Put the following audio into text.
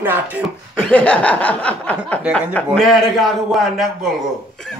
Na tem. Deŋ anyi bol. Nere ka ke wan dak bongo.